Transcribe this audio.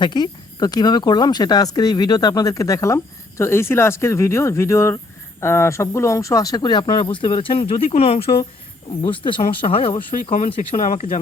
থাকি। তো কিভাবে করলাম সেটা আজকের এই ভিডিওতে আপনাদেরকে দেখালাম। তো এই ছিল আজকের ভিডিওর সবগুলো অংশ আশা করি আপনারা বুঝতে পেরেছেন। যদি কোনো অংশ বুঝতে সমস্যা হয় অবশ্যই কমেন্ট সেকশনে আমাকে জানাবেন।